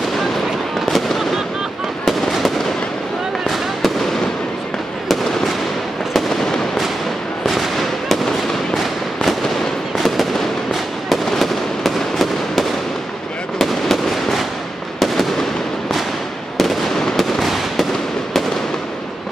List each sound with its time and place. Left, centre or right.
0.8 s fireworks: centre
5.0 s fireworks: centre
7.4 s fireworks: centre
17.0 s fireworks: centre